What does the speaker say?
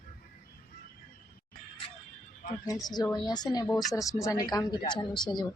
તો ફ્રેન્ડ્સ, જો અહીંયા છે ને બહુ સરસ મજાની કામગીરી ચાલુ છે. જો.